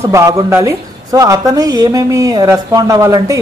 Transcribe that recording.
బాగుండాలి. సో అతను ఏమేమి రెస్పాండ్ అవ్వాలంటే.